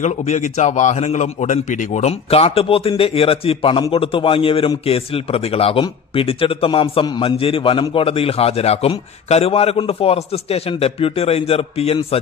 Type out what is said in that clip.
ഉപയോഗിച്ച വാഹനങ്ങളും ഉടൻ പിടികൂടും. കാട്ടുപോത്തിന്റെ ഇറച്ചി പണം കൊടുത്തു വാങ്ങിയവരും കേസിൽ പ്രതികളാകും. പിടിച്ചെടുത്ത മാംസം മഞ്ചേരി വനം കോടതിയിൽ ഹാജരാക്കും. Karuvarakundu forest station deputy ranger PN.